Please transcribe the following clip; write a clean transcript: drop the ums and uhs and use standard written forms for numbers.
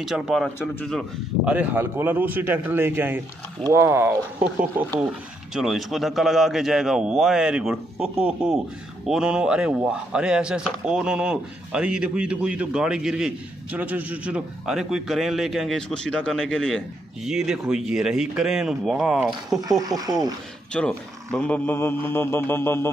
चल पा रहा। चलो चलो चलो, अरे हल्क वाला रूसी ट्रैक्टर लेके आएंगे। वाह, चलो इसको धक्का लगा के जाएगा। Very good. Oh no no, अरे वाह, अरे ऐसा ऐसा, ओ नो नो, अरे ये देखो ये देखो, ये तो गाड़ी गिर गई। चलो चलो चलो चलो, अरे कोई क्रेन लेके आएंगे इसको सीधा करने के लिए। ये देखो ये रही क्रेन। वाह, चलो बम बम बम बम बम बम बम बम।